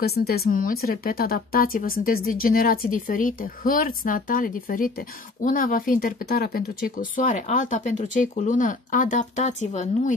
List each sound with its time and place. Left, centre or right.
0.0 s speech: left